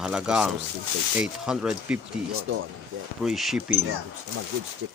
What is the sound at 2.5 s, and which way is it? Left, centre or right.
Speech, right.